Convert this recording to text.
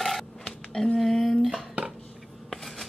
And then